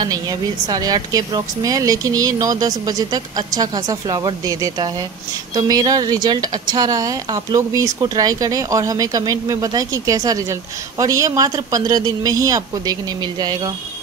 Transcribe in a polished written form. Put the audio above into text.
नहीं है, अभी 8:30 के अप्रॉक्स में है, लेकिन ये 9-10 बजे तक अच्छा खासा फ्लावर दे देता है। तो मेरा रिजल्ट अच्छा रहा है, आप लोग भी इसको ट्राई करें और हमें कमेंट में बताएं कि कैसा रिजल्ट। और ये मात्र 15 दिन में ही आपको देखने मिल जाएगा।